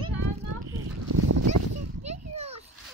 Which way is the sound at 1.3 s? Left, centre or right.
Right.